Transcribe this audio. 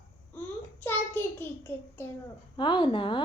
Chocolate ఇస్తారు. అవునా?